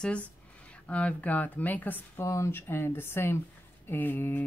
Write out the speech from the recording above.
I've got makeup sponge and the same.